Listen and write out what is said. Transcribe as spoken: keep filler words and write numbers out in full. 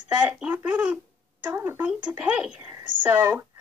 that you really don't need to pay. So.